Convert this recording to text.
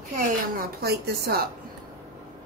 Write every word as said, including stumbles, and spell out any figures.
Okay, I'm gonna plate this up.